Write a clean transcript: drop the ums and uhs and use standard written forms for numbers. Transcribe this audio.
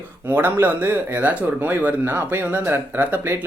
உங்க உடம்புல வந்து ஏதாச்சும் ஒரு நோய் வருதுன்னா அப்பயும் வந்து அந்த ரத்த பிளேட்லெட்.